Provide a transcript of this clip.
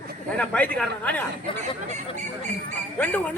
என்ன பைத்தியக்காரனா நானே? ரெண்டும் ஒண்ணு.